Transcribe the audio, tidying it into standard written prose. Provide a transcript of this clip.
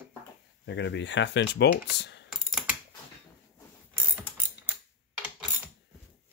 They're going to be 1/2 inch bolts.